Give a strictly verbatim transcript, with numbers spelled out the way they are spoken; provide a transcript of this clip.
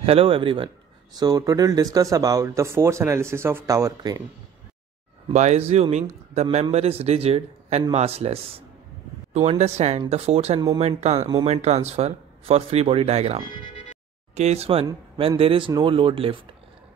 Hello everyone. So today we'll discuss about the force analysis of tower crane by assuming the member is rigid and massless. To understand the force and moment, tra- moment transfer for free body diagram. Case one, when there is no load lift.